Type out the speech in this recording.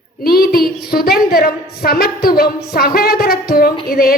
நீதி, சுதந்திரம், சமத்துவம், சகோதரத்துவம் இதை.